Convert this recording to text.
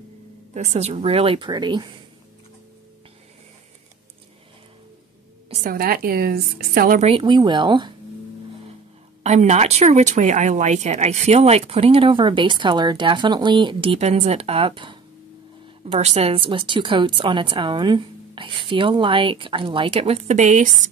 This is really pretty. So that is Celebrate We Will. I'm not sure which way I like it. I feel like putting it over a base color definitely deepens it up versus with two coats on its own. I feel like I like it with the base.